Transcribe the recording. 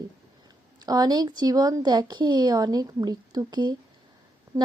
অনেক জীবন দেখে অনেক মৃত্যুকে।